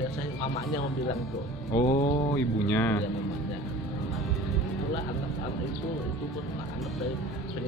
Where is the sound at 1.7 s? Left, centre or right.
Centre.